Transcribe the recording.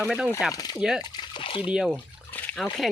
ไม่ต้องจับเยอะทีเดียว เอาแค่